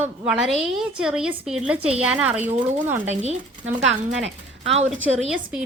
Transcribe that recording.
വളരെ ചെറിയ സ്പീഡിൽ ചെയ്യാൻ അറിയുള്ളൂ എന്നുണ്ടെങ്കിൽ നമുക്ക് അങ്ങനെ ആ ഒരു ചെറിയ സ്പീഡ്.